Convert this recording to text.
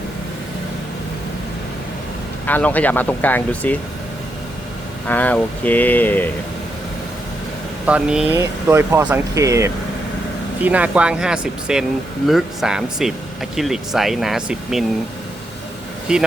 ลองขยับมาตรงกลางดูซิ โอเค ตอนนี้โดยพอสังเกต ที่หน้ากว้าง 50 เซนลึก 30 อะคริลิกใสหนา 10 มิล ที่